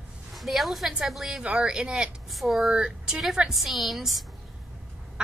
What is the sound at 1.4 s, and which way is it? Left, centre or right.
Speech, centre.